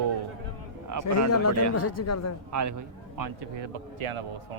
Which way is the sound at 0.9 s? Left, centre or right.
Right.